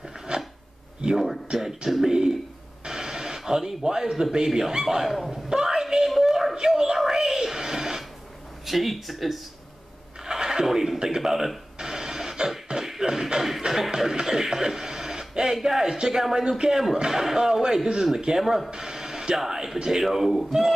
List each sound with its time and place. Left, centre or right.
0.3 s a sound: right
1.0 s speech: right
1.9 s speech: centre
2.8 s speech: centre
5.3 s a sound: centre
8.6 s speech: centre
10.2 s cash register: centre
16.5 s speech: centre
18.4 s speech: centre
18.7 s a sound: centre